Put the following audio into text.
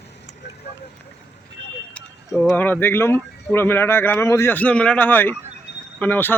তো আমরা দেখলাম পুরো মেলাটা, গ্রামের মধ্যে যে সুন্দর মেলাটা হয়, মানে অসাধারণ।